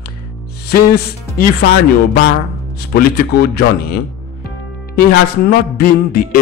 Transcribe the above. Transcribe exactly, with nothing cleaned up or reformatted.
Since Ifeanyi Ubah's political journey, he has not been the